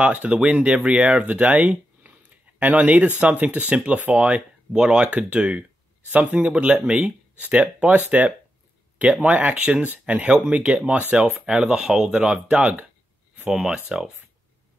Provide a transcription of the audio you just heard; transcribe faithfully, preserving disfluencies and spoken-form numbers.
Parts to the wind every hour of the day, and I needed something to simplify what I could do, something that would let me, step by step, get my actions and help me get myself out of the hole that I've dug for myself.